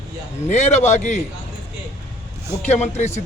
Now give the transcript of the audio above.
ನೇರವಾಗಿ ಮುಖ್ಯಮಂತ್ರಿ.